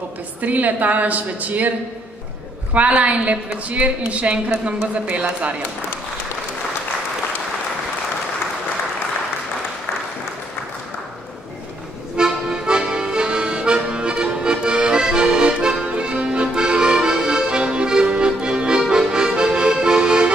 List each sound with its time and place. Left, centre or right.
0.4 s a woman's voice: right
2.7 s a woman's voice: right
12.2 s accordion: centre